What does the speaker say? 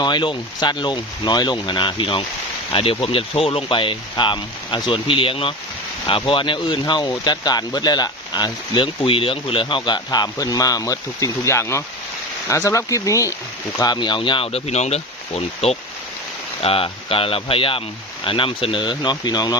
น้อยลง สั้นลง น้อยลงหั้นนะพี่น้อง เดี๋ยวผมจะโทรลงไปถามสวนพี่เลี้ยงเนาะ เพราะว่าแนวอื่นเฮาจัดการเบิดแล้วล่ะ เรื่องปุ๋ยเรื่องผู้เลยเฮาก็ถามเพิ่นมาหมดทุกสิ่งทุกอย่างเนาะ สำหรับคลิปนี้ผู้ข้ามีเอายาวเด้อพี่น้องเด้อ ฝนตก ก็ละพยายามนำเสนอเนาะพี่น้องเนาะ